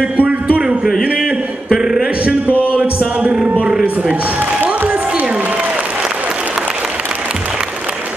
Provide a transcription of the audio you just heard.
Культури України Терещенко Олександр Борисович. Оплески!